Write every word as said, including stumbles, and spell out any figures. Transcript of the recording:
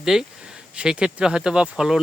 দেই, সেক্ষেত্রে হয়তো বা ফলন।